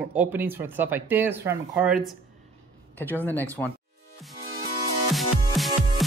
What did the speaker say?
More openings for stuff like this, random cards. Catch you guys in the next one.